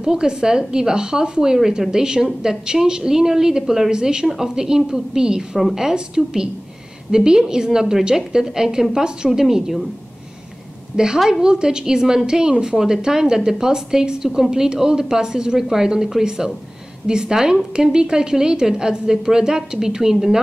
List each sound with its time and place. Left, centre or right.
0.0 s a woman's voice: centre
11.4 s a woman's voice: centre